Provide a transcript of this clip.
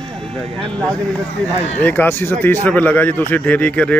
M लाजिम industry भाई। 8130 रुपये लगा जी दूसरी ढेरी के रेट।